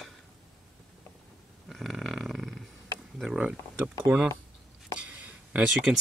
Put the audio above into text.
The right top corner. As you can